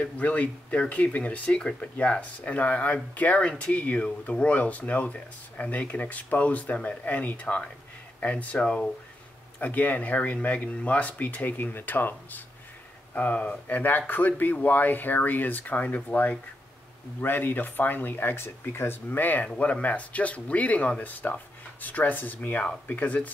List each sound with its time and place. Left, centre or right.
0.0 s speech: left
1.6 s speech: centre
2.0 s speech: left
9.6 s speech: left